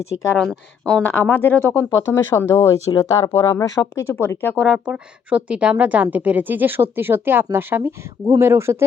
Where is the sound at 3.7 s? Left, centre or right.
Left.